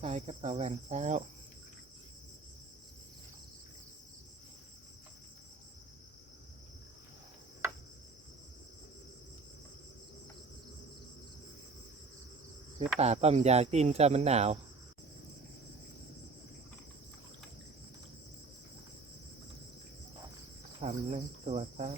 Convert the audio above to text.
ทายกับป๋าแหวนเจ้า คือป๋าป้อมอยากดิ้นเจ้า มันหนาว ขำนึ่งตั๋วเจ้า